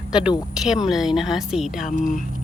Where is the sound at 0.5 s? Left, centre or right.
Centre.